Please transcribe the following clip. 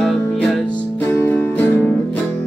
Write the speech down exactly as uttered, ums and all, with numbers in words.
Of yous.